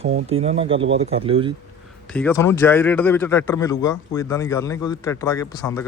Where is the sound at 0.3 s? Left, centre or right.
Centre.